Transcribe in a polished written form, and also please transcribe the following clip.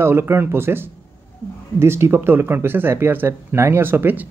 Olecranon process, this tip of the olecranon process appears at 9 years of age.